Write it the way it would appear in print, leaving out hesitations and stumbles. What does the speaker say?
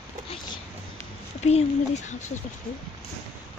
Like, I've been in one of these houses before.